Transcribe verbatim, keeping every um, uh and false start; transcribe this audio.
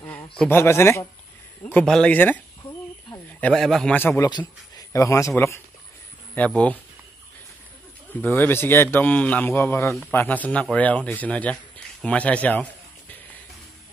খুব ভাল পাইছেনে? খুব ভাল লাগিছেনে? খুব ভাল। এবাৰ এবাৰ সোমাই চাওক ব'লকচোন, এবাৰ সোমাই চাওক ব'লক। এয়া বৌ, বৌৱে বেছিকৈ একদম নামঘৰ প্ৰাৰ্থনা চাৰ্থনা কৰে আৰু দেখিছে নহয়, এতিয়া সোমাই চাইছে আৰু।